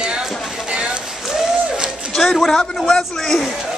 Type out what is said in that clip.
Jade, what happened to Wesley?